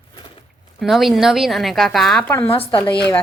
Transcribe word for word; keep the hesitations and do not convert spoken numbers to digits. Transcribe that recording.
નવીન નવીન. અને કાકા આ પણ મસ્ત લઈ આવ્યા.